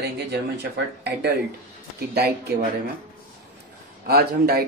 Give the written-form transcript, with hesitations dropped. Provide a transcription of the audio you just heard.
करेंगे German shepherd adult की diet के बारे में। आज हम डाइट